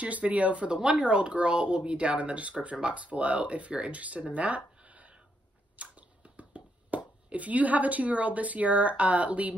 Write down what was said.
Year's video for the 1-year-old girl will be down in the description box below if you're interested in that. If you have a 2-year-old this year, leave